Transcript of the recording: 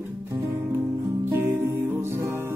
Tempo não querer ousar.